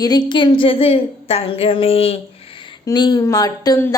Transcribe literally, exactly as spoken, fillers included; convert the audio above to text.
இருக்கின்றது தங்கமே. நீ மட்டும்தான்.